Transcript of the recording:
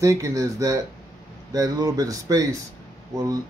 Thinking is that that little bit of space will